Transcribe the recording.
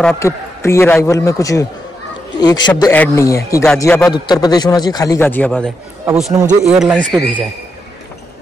और आपके pre arrival में कुछ एक शब्द ऐड नहीं है कि गाजियाबाद उत्तर प्रदेश होना चाहिए, खाली गाजियाबाद है। अब उसने मुझे एयरलाइंस पे भेजा है।